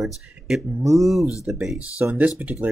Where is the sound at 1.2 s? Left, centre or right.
Left.